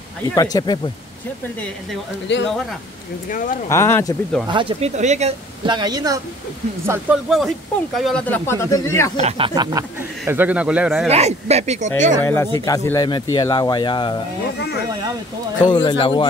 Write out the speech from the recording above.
¿Y cuál Chepe, pues? Chepe, el de Barra. Ah, Chepito. Ajá, Chepito. Oye, que la gallina saltó el huevo así, pum, cayó a las de las patas del día. Eso que una culebra era. ¡Ay, me picoteó! Güey, así casi le metí el agua ya. Todo le lavó.